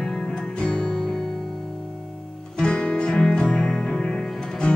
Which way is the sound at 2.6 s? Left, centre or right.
Centre.